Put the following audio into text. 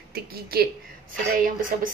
Tergigit serai yang besar-besar.